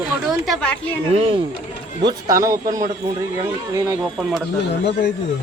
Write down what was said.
ಕೊಡುವಂತ bottle. Butch ತಾನ open ಮಾಡುತ್ತೆ ನೋಡ್ರಿ, ಹೆಂಗ್ ಕ್ಲೀನಾಗಿ ಓಪನ್ ಮಾಡುತ್ತೆ.